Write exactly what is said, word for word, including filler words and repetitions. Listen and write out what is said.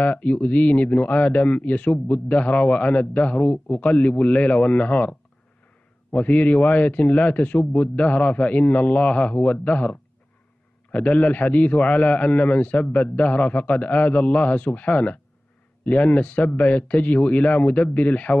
يؤذيني ابن آدم يسب الدهر وأنا الدهر أقلب الليل والنهار. وفي رواية: لا تسبوا الدهر فإن الله هو الدهر. فدل الحديث على أن من سب الدهر فقد آذى الله سبحانه، لأن السب يتجه إلى مدبر الحوادث.